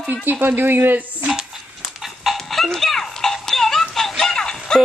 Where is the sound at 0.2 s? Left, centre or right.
Right.